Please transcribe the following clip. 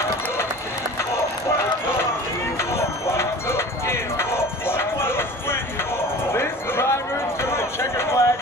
This driver took the checkered flag.